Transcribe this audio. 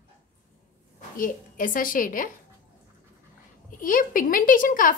ये ऐसा शेड है। ये पिगमेंटेशन काफ़ी।